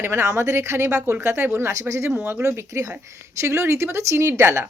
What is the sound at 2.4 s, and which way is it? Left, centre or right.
A woman's voice, right.